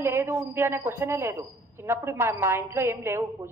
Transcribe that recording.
లేదు ఉంది అనే క్వశ్చనే లేదు. చిన్నప్పుడు మా ఇంట్లో ఏం లేవు పూజ.